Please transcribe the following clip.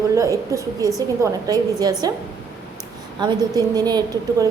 বললো একটু শুকিয়েছে, কিন্তু অনেকটাই ভিজে আছে। আমি 2-3 দিনে একটু একটু করে।